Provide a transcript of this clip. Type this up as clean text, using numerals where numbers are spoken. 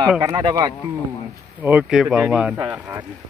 Karena ada batu. Oke, Paman.